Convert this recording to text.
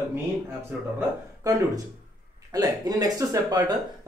മീൻ absolute error കണ്ടുപിടിച്ചു, അല്ലെ? ഇനി നെക്സ്റ്റ് സ്റ്റെപ്പായിട്ട്.